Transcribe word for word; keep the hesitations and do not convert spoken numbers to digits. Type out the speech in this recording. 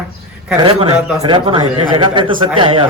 खऱ्या पण आहेत, खऱ्या पण आहेत. या जगात काही तर सत्य आहे.